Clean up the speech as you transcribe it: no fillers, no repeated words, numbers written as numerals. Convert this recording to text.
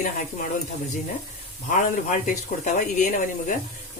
ಹಾಕಿ ಮಾಡುವಂಥ ಬಜ್ಜಿನ ಭಾಳ ಅಂದ್ರೆ ಭಾಳ ಟೇಸ್ಟ್ ಕೊಡ್ತಾವ. ಇವೇನವ ನಿಮಗೆ.